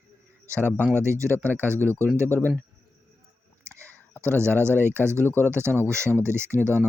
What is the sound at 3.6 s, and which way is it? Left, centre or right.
Clicking, right.